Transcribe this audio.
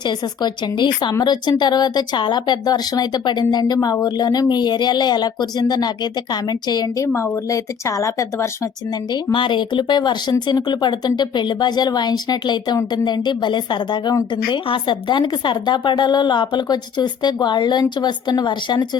చేసేసుకోవచ్చండి. ఈ సమ్మర్ వచ్చిన తర్వాత చాలా పెద్ద వర్షం అయితే పడిందండి మా ఊర్లోనే. మీ ఏరియాలో ఎలా కురిసిందో నాకైతే కామెంట్ చేయండి. మా ఊర్లో అయితే చాలా పెద్ద వర్షం వచ్చిందండి. మా రేకులపై వర్షం చినుకులు పడుతుంటే పెళ్లి బాజాలు వాయించినట్లయితే ఉంటుందండి. భలే సరదాగా ఉంటుంది. ఆ శబ్దానికి సరదా పడాలో లోపలికి వచ్చి చూస్తే గోడలోంచి వస్తున్న వర్షాన్ని.